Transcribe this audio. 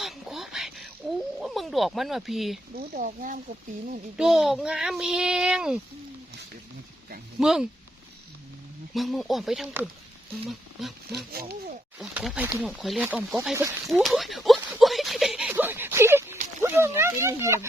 อ้อมกอไผ่ อู้ เบิ่งดอกมันว่ะพี่ ดูดอกงามกว่าปีนู้นอีก ดอกงามแฮง เบิ่ง เบิ่ง เบิ่ง อ้อมไปทางพุ้น เบิ่ง เบิ่ง เบิ่ง เบิ่ง อ้อมกอไผ่พี่น้อง ข่อยแล่นอ้อมกอไผ่ก่อน อุ้ย อุ้ย อุ้ย อุ้ย พี่ อุ้ย ดอกงาม เหยียบ